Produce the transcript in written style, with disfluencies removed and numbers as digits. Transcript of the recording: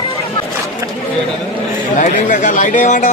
Lighting light ఏమంటావు?